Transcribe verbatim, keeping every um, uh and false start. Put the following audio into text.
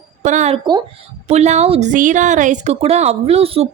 சூப்பராக இருக்கும். புலாவ், ஜீரா ரைஸ்க்கு கூட அவ்வளோ சூப்பர்.